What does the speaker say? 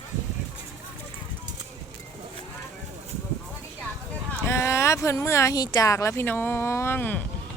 เพิ่นเมื่อฮีจากแล้วพี่น้อง